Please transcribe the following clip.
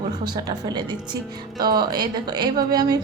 খোসাটা ফেলে দিচ্ছি। তো এই দেখো, এইভাবে আমি।